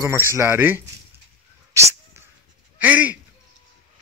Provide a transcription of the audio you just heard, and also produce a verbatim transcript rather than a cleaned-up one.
Το μαξιλάρι. Έρι!